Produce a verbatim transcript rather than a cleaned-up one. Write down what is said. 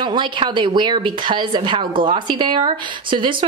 Don't like how they wear because of how glossy they are. So this one